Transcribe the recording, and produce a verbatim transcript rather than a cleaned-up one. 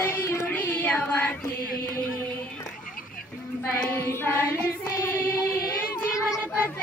उड़ियावाथे Bible से जीवन।